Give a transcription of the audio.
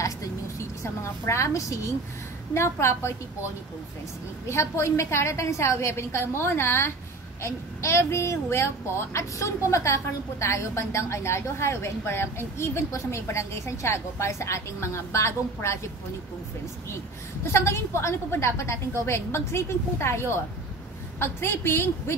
As the new city sa mga promising na property po ni ProFriends Inc. We have po in Micara Tanza, we have in Carmona, and everywhere po. At soon po magkakaroon po tayo bandang Arnaldo Highway and even po sa may Barangay Santiago para sa ating mga bagong project po ni ProFriends Inc. So sa ngayon po, ano po ba dapat natin gawin? Mag-tripping po tayo. Pag-tripping with